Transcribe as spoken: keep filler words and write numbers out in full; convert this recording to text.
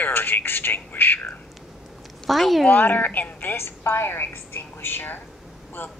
Extinguisher. Fire. The water in this fire extinguisher will